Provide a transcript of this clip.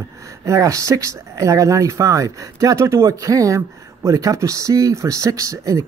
And I got 6, and I got 95. Then I took the word cam with a capital C for 6 and a